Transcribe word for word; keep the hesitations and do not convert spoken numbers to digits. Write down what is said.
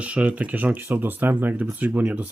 Te kieszonki są dostępne, gdyby coś było niedostępne.